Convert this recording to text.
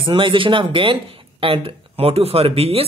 Maximization of gain, and motive for B is